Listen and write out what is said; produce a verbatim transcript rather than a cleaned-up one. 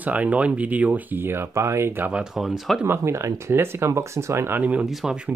Zu einem neuen Video hier bei Galvatrons. Heute machen wir ein Classic Unboxing zu einem Anime und diesmal habe ich mir